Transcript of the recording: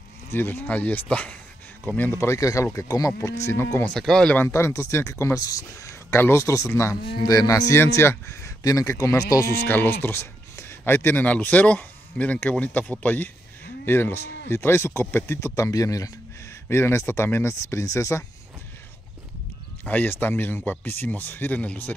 Miren, ahí está comiendo, pero hay que dejarlo que coma, porque si no, como se acaba de levantar, entonces tiene que comer sus calostros de naciencia. Tienen que comer todos sus calostros. Ahí tienen a Lucero. Miren qué bonita foto allí. Mírenlos. Y trae su copetito también, miren. Miren esta también, esta es princesa. Ahí están, miren, guapísimos. Miren el Lucero.